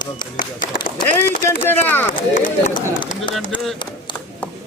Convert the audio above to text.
తెలియజేస్తాం. ఎందుకంటే.